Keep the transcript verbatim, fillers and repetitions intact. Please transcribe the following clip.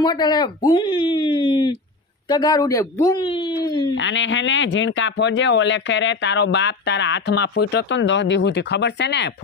Motor બૂમ, તગારું દે બૂમ. અને હેને ઝીણકા ફોજે ઓલે ખેરે તારો બાપ તારા હાથમાં ફૂટ્યો તો ને દસ દી સુધી, ખબર છે ને?